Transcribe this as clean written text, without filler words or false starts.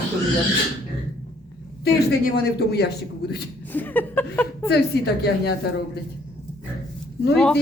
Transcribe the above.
В тому ящику. Тиждень і вони в тому ящику будуть. Це всі так ягнята роблять. Ну О. йди.